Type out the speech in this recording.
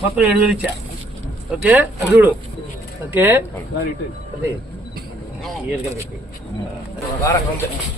మొత్తం 7,000 ఇచ్చా. ఓకే, అది చూడు. ఓకే, అదే 7 కట్టి. బాగా ఉంది.